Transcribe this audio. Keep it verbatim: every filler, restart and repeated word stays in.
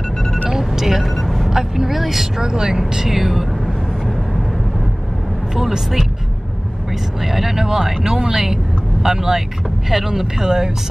Oh dear. I've been really struggling to fall asleep recently. I don't know why. Normally I'm like head on the pillow,